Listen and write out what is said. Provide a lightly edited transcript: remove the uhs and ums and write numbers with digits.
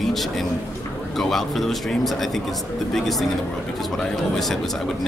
Reach and go out for those dreams, I think is the biggest thing in the world, because what I always said was I would